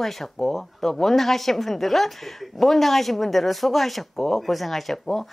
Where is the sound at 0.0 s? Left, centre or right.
Centre.